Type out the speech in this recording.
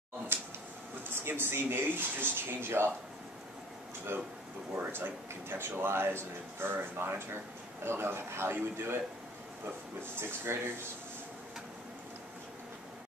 With the CMC, maybe you should just change up the words, like contextualize and infer and monitor. I don't know how you would do it, but with sixth graders.